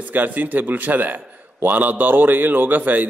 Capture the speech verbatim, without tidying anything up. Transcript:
Isgaadhsiinta bulshada, waana daruuri in looga faa'iideeyo.